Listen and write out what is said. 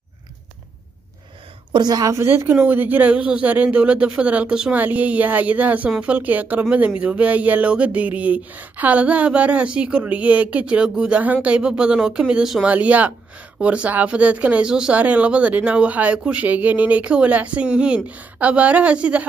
War-saxaafadeedkan oo wadajir ay usoo saareen dowladda federaalk Soomaaliya iyo hay-adaha samafalka ee Qaramada Midoobay ayaa looga dayriyey xaaladaha abaaraha sii kordhiya ee ka jira guud ahaan qeybo badan oo kamid a Soomaaliya. War-saxaafadeedkan ay soo saareen labada dhinac waxa ay ku sheegeen inay ka walaacsan yihiin abaaraha sida.